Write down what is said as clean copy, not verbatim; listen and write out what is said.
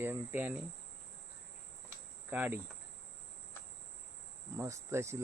रेमटे आणि काडी मस्त अशी.